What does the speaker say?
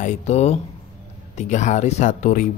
Itu 3 hari 1000.